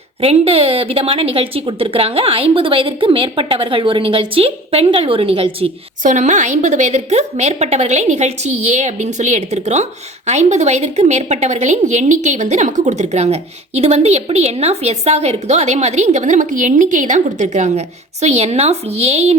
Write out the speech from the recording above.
ரெண்டு விதமான நிகழ்ச்சி கொடுத்துருக்குறாங்க. 50 வயதிற்கு மேற்பட்டவர்கள் ஒரு நிகழ்ச்சி, பெண்கள் ஒரு நிகழ்ச்சி. ஸோ நம்ம 50 வயதிற்கு மேற்பட்டவர்களை நிகழ்ச்சி ஏ அப்படின்னு சொல்லி எடுத்திருக்கிறோம். 50 வயதிற்கு மேற்பட்டவர்களின் எண்ணிக்கை வந்து நமக்கு கொடுத்துருக்குறாங்க. இது வந்து எப்படி என் ஆஃப் எஸ் ஆக இருக்குதோ அதே மாதிரி இங்கே வந்து நமக்கு எண்ணிக்கை தான் கொடுத்துருக்குறாங்க. So N of ஏயின்